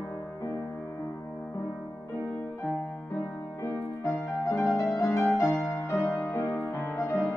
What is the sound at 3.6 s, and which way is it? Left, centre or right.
Music, left.